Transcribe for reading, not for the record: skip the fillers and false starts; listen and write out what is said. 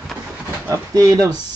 Update of